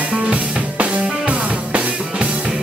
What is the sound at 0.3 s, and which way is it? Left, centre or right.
Drum kit, right.